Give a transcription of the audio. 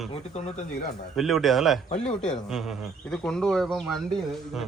195 kilo ഉണ്ടായിരുന്നു. വലിയ കുട്ടിയാണല്ലേ? വലിയ കുട്ടിയായിരുന്നു. ഇത് കൊണ്ടുപോയപ്പോ വണ്ടി.